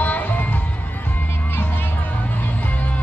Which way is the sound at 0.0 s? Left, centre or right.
Left.